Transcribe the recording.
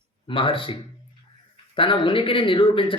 మహర్షి తన ఉనికిని నిరూపించ.